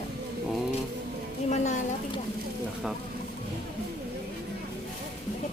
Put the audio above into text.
อ๋อ มีมานานแล้วพี่ใหญ่ นะครับ